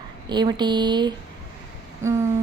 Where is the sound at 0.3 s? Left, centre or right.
Centre.